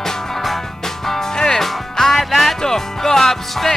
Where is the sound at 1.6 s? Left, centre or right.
Centre.